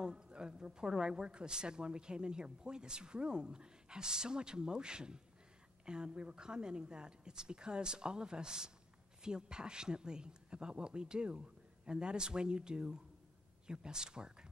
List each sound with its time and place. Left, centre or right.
0.0 s speech: centre